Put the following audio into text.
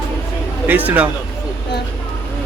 Taste ഉണ്ടോ?